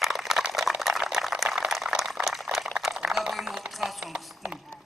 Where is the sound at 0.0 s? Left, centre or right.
Centre.